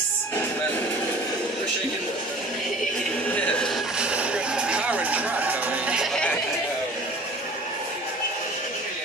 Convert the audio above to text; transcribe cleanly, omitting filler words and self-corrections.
We're shaking. Yeah. Car and truck, I mean.